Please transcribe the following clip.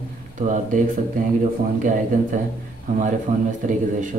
तो आप देख सकते हैं कि जो फ़ोन के आइकन्स हैं हमारे फ़ोन में इस तरीके से शो।